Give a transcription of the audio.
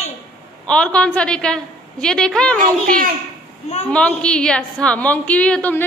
और कौन सा देखा है? ये देखा है monkey? Monkey, yes, हाँ, मोंकी भी है तुमने।